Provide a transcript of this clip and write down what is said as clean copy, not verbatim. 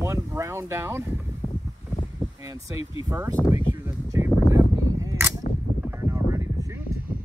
One round down, and safety first, make sure that the chamber is empty, and we are now ready to shoot.